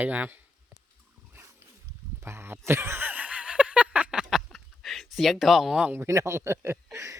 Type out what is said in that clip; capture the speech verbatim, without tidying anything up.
มา ปาด เสียงทองห้องพี่น้อง.